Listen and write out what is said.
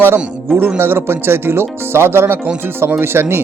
వారం గూడూరు నగర పంచాయతీలో సాధారణ కౌన్సిల్ సమావేశాన్ని.